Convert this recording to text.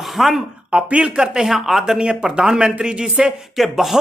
हम अपील करते हैं आदरणीय प्रधानमंत्री जी से कि बहुत।